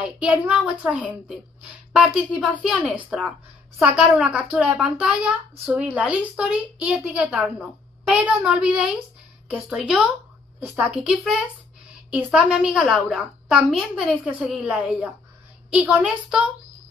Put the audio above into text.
Y animar a vuestra gente. Participación extra. Sacar una captura de pantalla, subirla al history y etiquetarnos. Pero no olvidéis que estoy yo, está Kiki Fresh y está mi amiga Laura. También tenéis que seguirla a ella. Y con esto.